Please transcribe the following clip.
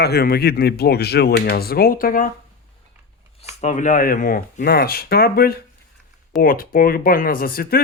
Витягуємо рідний блок живлення з роутера. Вставляємо наш кабель. От, повербанк у нас засвітився.